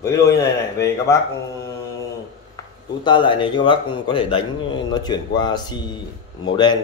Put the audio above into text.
Với đôi này này về các bác tú ta lại này cho các bác có thể đánh nó chuyển qua xi màu đen.